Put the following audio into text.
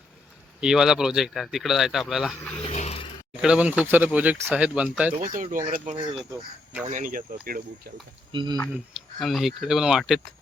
ही वाला प्रोजेक्ट आहे, तिकडे जायचं आपल्याला. इकडे पण खूप सारे प्रोजेक्ट्स आहेत, बनतायत. तो तो डोंगरात बनवत होता, तो मोन्याने घेतला तिकडे बुक केला. आणि इकडे पण वाटेत.